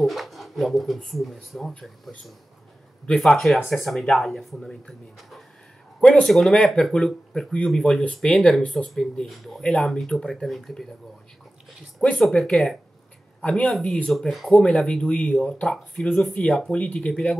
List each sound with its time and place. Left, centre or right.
0.0 s speech: centre
5.9 s speech: centre
6.2 s speech: centre
12.0 s speech: centre
13.7 s speech: centre